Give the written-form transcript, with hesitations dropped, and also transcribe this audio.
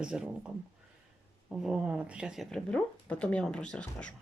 Візерунком. Вот. Сейчас я приберу, потом я вам просто розкажу.